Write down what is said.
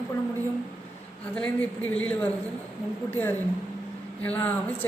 பண்ண முடியும்? அதுலேருந்து எப்படி வெளியில் வர்றதுன்னு முன்கூட்டியே அறியணும். எல்லாமே.